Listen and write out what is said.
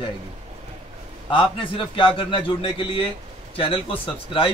जाएगी। आपने सिर्फ क्या करना है जुड़ने के लिए, चैनल को सब्सक्राइब।